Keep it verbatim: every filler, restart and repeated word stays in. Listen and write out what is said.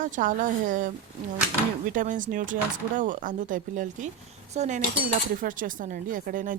చాలా vitamins, nutrients కూడా అందుతాయి పిల్లలకి. సో నేనైతే ఇలా ప్రిఫర్ చేస్తానండి ఎక్కడైనా.